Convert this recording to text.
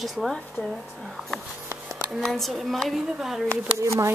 Just left it. And then, so it might be the battery, but it might